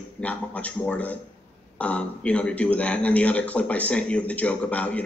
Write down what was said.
not much more to do with that. And then the other clip I sent you of the joke about, you